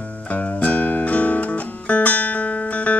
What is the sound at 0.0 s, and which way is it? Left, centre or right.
Music, left.